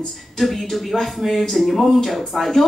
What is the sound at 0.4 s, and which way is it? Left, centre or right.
Speech, centre.